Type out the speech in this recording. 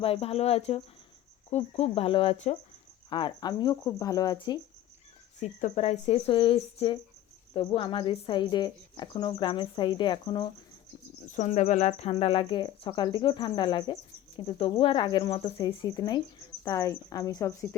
সবাই ভালো আছো, খুব খুব ভালো আছো, আর আমিও খুব ভালো আছি। শীত তো প্রায় শেষ হয়ে এসছে, তবু আমাদের সাইডে এখনও, গ্রামের সাইডে এখনও সন্ধ্যাবেলা ঠান্ডা লাগে, সকাল দিকেও ঠান্ডা লাগে, কিন্তু তবু আর আগের মতো সেই শীত নেই। তাই আমি সব শীতের।